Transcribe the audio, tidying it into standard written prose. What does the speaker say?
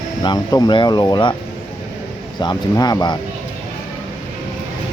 หนังต้มแล้วโลละ 35 บาท